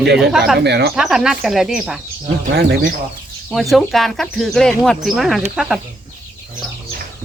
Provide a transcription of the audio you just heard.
เดี๋ยวสงกรานต์เนาะแม่เนาะ พากันนัดกันเลยนี่ป่ะ มาไหนแม่ งวดสงกรานต์คันถือเลขงวดสิมาหาสิพากัน